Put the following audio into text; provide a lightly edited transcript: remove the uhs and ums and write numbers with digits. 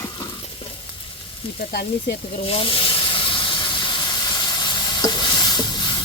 இப்போ தண்ணி சேர்த்துக்கிடுவோம்.